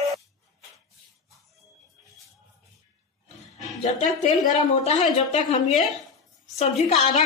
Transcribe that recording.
जब तक तेल गरम होता है जब तक हम ये सब्जी का आधा।